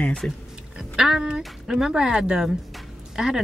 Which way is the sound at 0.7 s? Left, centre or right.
Centre.